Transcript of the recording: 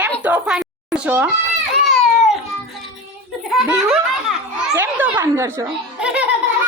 કેમ તોફાન છો બીવું? કેમ તોફાન કરશો?